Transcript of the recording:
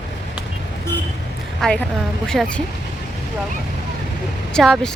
আর এখানে বসে আছি, চা।